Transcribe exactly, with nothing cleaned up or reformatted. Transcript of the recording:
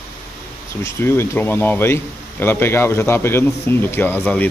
Substituiu, entrou uma nova aí. Ela pegava, já tava pegando no fundo aqui, ó, as aletas.